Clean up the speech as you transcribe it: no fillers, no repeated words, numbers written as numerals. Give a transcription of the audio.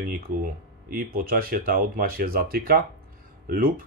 Silniku i po czasie ta odma się zatyka lub